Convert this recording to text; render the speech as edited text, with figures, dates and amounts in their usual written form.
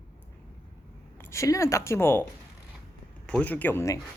실내는 딱히 뭐 보여줄 게 없네.